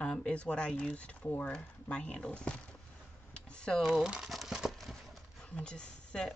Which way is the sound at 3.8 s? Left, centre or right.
Centre.